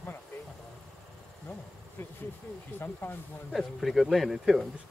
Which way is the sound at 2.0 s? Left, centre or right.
Left.